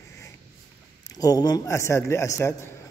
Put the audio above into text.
Oğlum Əsədli Əsəd.